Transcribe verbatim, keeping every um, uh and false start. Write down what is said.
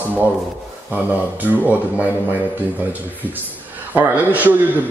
Tomorrow and uh, do all the minor, minor things that need to be fixed. All right, let me show you the